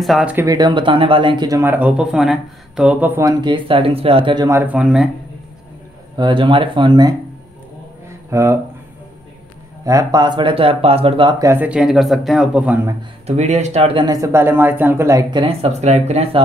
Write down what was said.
आज के वीडियो में बताने वाले हैं कि जो हमारा ओप्पो फ़ोन है, तो ओप्पो फ़ोन की सेटिंग्स पे आकर जो हमारे फ़ोन में ऐप पासवर्ड है, तो ऐप पासवर्ड को आप कैसे चेंज कर सकते हैं ओप्पो फ़ोन में। तो वीडियो स्टार्ट करने से पहले हमारे चैनल को लाइक करें, सब्सक्राइब करें।